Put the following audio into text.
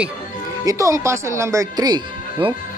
Ito ang puzzle number 3. No?